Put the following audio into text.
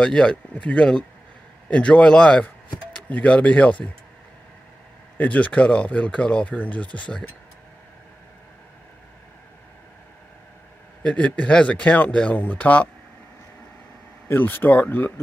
Yeah, if you're going to enjoy life, you got to be healthy. It just cut off. It'll cut off here in just a second. It has a countdown on the top. It'll start.